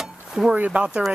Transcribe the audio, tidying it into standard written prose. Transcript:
worry about their